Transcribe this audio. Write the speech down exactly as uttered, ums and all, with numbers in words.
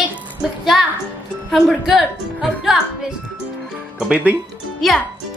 Pizza, hamburger, hotdog, Kepiting? Ya.